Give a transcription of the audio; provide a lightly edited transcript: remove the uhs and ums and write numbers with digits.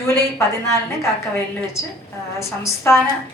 July 14-ന് കാക്കവയലിൽ വെച്ച് സംസ്ഥാന